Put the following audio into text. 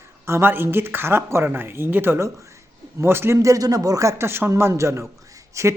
আমার ইঙ্গিত খারাপ করা নয়, ইঙ্গিত হলো মুসলিমদের জন্য বোরখা একটা সম্মানজনক।